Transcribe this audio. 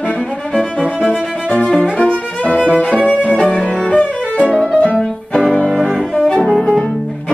(no speech)